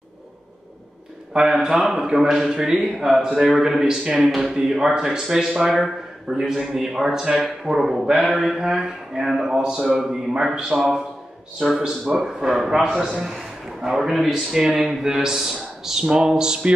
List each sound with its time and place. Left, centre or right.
1.3 s speech: centre
3.4 s a man's voice: centre
3.8 s a man's voice: centre
4.2 s a man's voice: centre
12.1 s speech: centre